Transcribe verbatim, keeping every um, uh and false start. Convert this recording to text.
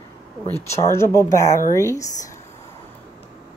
Rechargeable batteries.